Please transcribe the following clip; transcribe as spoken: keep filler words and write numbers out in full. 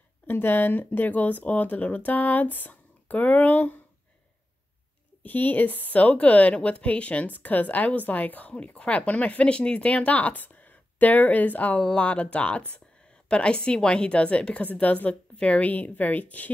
And then there goes all the little dots. Girl, he is so good with patience, 'cause I was like, holy crap, when am I finishing these damn dots? There is a lot of dots. But I see why he does it, because it does look very, very cute.